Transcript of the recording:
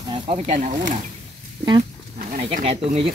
Có cái trên này ú nè. Đâu? Cái này chắc gà tôi nghi.